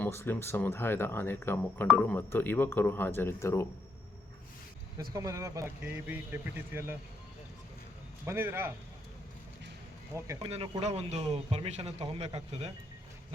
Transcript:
Muslim ಸಮುದಾಯದ ಅನೇಕ ಮುಖಂಡರು ಮತ್ತು ಯುವಕರು ಹಾಜರಿದ್ದರು. ಎಸ್ಕಾಮ್ ಎಲ್ಲ KEB, KPTCL ಬಂದಿದ್ದೀರಾ? ಓಕೆ, ಕೂಡ ಒಂದು ಪರ್ಮಿಷನ್ ತಗೊಬೇಕಾಗ್ತದೆ.